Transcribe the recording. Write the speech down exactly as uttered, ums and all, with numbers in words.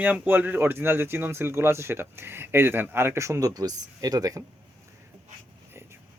কোয়ালিটির অরিজিনাল যে চিনন সিল্কগুলো আছে সেটা। এই যে দেখেন, আরেকটা সুন্দর ড্রেস, এটা দেখেন।